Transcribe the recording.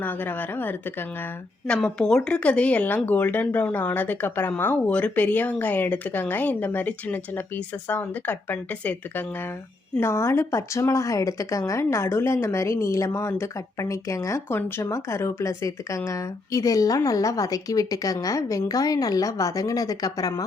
ஆகிற வரை வறுத்துக்கங்க. நம்ம போட்டிருக்கிறது எல்லாம் கோல்டன் ப்ரௌன் ஆனதுக்கப்புறமா ஒரு பெரிய வெங்காயம் எடுத்துக்கோங்க. இந்த மாதிரி சின்ன சின்ன பீசஸாக வந்து கட் பண்ணிட்டு சேர்த்துக்கோங்க. 4 பச்சை மிளகாய் எடுத்துக்கோங்க. நடுவில் இந்த மாதிரி நீளமாக வந்து கட் பண்ணிக்கோங்க. கொஞ்சமாக கருவேப்பிலை சேர்த்துக்கோங்க. இதெல்லாம் நல்லா வதக்கி விட்டுக்கோங்க. வெங்காயம் நல்லா வதங்கினதுக்கப்புறமா.